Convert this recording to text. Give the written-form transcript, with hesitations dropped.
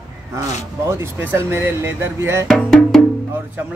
हाँ, बहुत स्पेशल मेरे लेदर भी है और चमड़ा।